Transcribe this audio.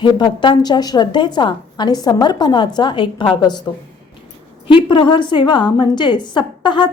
हे भक्तांच्या श्रद्धेचा आणि समर्पणाचा एक भाग असतो. ही प्रहर सेवा म्हणजे सप्ताहात.